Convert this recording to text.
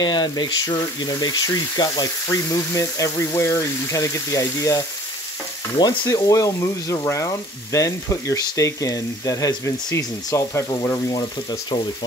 Make sure you've got like free movement everywhere. You can kind of get the idea. Once the oil moves around, then put your steak in that has been seasoned, salt, pepper, whatever you want to put, that's totally fine.